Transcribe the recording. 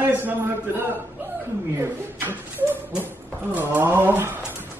Nice, Mama hooked it up. Come here. Oh.